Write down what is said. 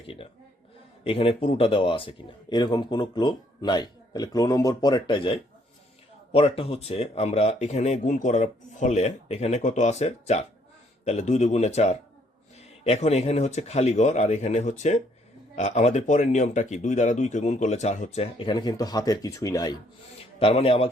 কিনা, এখানে পুরোটা দেওয়া আছে কিনা, এরকম কোনো ক্লু নাই। তাহলে ক্লু নম্বর পরেরটায় যাই। পরেরটা হচ্ছে আমরা এখানে গুণ করার ফলে এখানে কত আছে? 4। তাহলে 2 দুগুণে 4। এখন এখানে হচ্ছে খালি ঘর, আর এখানে হচ্ছে আমাদের পরের নিয়মটা কি? 2 দ্বারা 2কে গুণ করলে 4 হচ্ছে। এখানে কিন্তু হাতের কিছুই নাই, তার মানে আমাকে।